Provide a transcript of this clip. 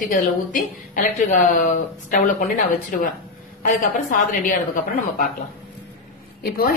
அதில் ஊற்றி எலக்ட்ரிக் ஸ்டவ்ல கொண்டு நான் வச்சிடுவேன். அதுக்கப்புறம் சாதம் ரெடி ஆனதுக்கப்புறம் நம்ம பார்க்கலாம். இப்போ.